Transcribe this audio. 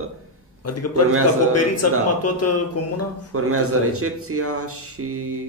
Adică, practic, acoperiți acum toată comuna? Formează recepția și